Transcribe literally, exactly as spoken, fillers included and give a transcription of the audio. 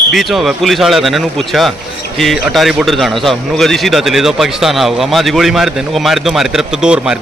बीच में भाई पुलिस वाला था, नु पूछा कि अटारी बॉर्डर जाना साहब, नु जी सीधा चले जाओ पाकिस्तान आओगा। माँ जी गोली मार दे, नु मार दो मारी तरफ तो दो और मार।